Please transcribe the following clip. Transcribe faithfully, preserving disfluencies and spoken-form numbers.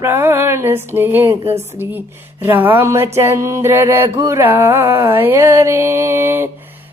પ્રાણ સ્નેહ શ્રી રામચંદ્ર રઘુરાય રે.